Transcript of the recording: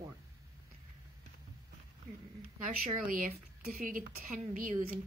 Now surely if you get 10 views in